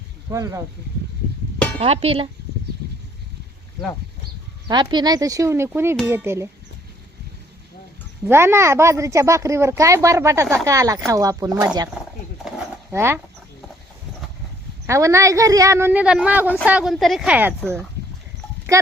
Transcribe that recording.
कोण लावतो? आपीला. लाव. आपी नाही तर शिवणी कुणी बी येतेले. जा ना बाजरीच्या भाकरीवर काय बारबाटाचा काला खाऊ आपण मजाक. हा, अहो नाही घरी आणून निदान मागून सागून तरी खायचं.